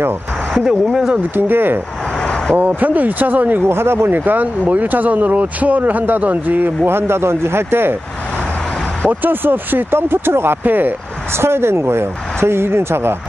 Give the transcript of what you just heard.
근데 오면서 느낀 게 편도 2차선이고 하다 보니까 뭐 1차선으로 추월을 한다든지 뭐 한다든지 할 때 어쩔 수 없이 덤프트럭 앞에 서야 되는 거예요. 저희 이륜차가.